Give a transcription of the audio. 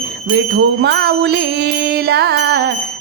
Vithu माऊलीला.